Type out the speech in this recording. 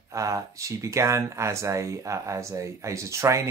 She began as a trainee.